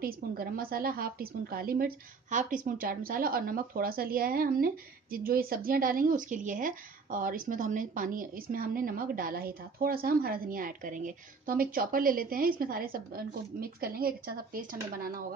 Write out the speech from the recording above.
Teaspoon गरम मसाला, half tea spoon काली मिर्च, half tea spoon chaat masala और नमक थोड़ा सा लिया है हमने, जो ये सब्जियां डालेंगे उसके लिए है। और इसमें तो हमने पानी, इसमें हमने नमक डाला ही था। थोड़ा सा हम हरा धनिया ऐड करेंगे। तो हम एक चॉपर ले लेते हैं, इसमें सारे सब उनको मिक्स कर लेंगे। एक अच्छा सा पेस्ट हमें बनाना होगा।